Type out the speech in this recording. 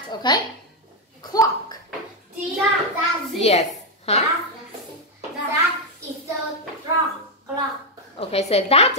Okay. Clock. Yes. Huh? That is a clock. Okay, so that.